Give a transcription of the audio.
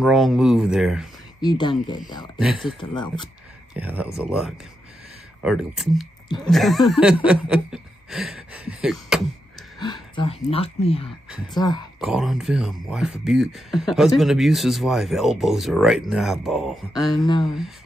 Wrong move there. You done good, though. It's just a little. Yeah, that was a luck. It's all right. Knock me out. It's all right. Caught on film. Wife abuse. Husband abuses wife. Elbows are right in the eyeball. I know.